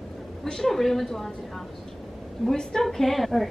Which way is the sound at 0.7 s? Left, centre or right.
Centre.